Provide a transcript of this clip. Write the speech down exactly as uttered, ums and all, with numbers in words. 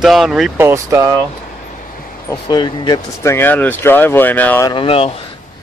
Done repo style. Hopefully we can get this thing out of this driveway now. I don't know.